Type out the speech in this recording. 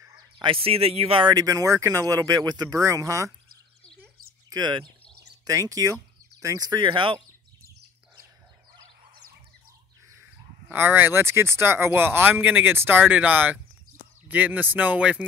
I see that you've already been working a little bit with the broom, huh? Mm-hmm. Good. Thank you. Thanks for your help. All right, let's get started. Well, I'm going to get started getting the snow away from